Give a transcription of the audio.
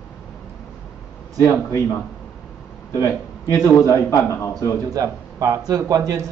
这样可以吗？对不对？因为这我只要一半嘛，哈，所以我就这样把这个关键字。